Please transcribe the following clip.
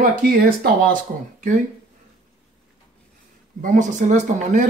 Aquí es Tabasco, ¿ok? Vamos a hacerlo de esta manera.